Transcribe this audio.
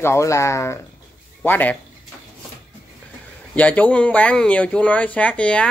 Gọi là quá đẹp. Giờ chú muốn bán nhiêu chú nói sát cái giá.